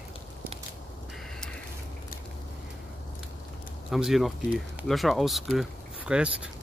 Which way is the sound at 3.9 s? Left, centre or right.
Centre.